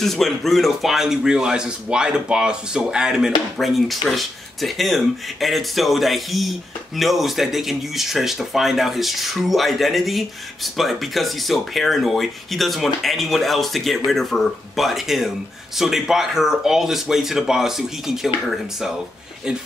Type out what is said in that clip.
This is when Bruno finally realizes why the boss was so adamant on bringing Trish to him, and it's so that he knows that they can use Trish to find out his true identity, but because he's so paranoid, he doesn't want anyone else to get rid of her but him. So they brought her all this way to the boss so he can kill her himself. And